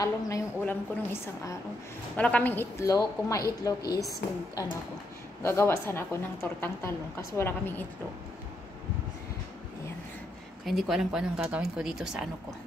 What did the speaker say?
Talong na yung ulam ko nung isang araw. Wala kaming itlog. Kung may itlog is, ano ako, gagawa sana ako ng tortang talong. Kaso wala kaming itlog. Ayan. Kaya hindi ko alam kung anong gagawin ko dito sa ano ko.